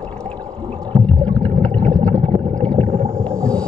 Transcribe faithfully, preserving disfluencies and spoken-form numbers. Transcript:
(no speech)